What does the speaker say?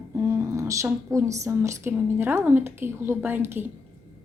Шампунь з морськими мінералами, такий голубенький.